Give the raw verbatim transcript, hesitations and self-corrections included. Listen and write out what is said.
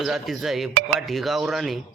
जातीचा आहे, पाठी गावरान आहे.